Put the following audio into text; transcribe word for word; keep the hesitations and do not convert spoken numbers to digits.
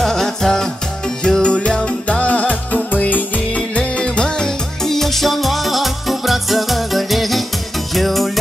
Viața eu le-am dat cu mâinile, măi, eu și-am luat cu brațele, eu.